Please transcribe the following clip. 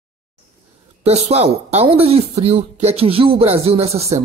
Pessoal, a onda de frio que atingiu o Brasil nessa semana.